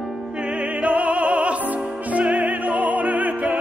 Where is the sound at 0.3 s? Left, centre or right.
Right.